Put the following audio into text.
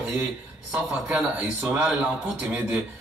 Safarkan ay Somaliland ku timid.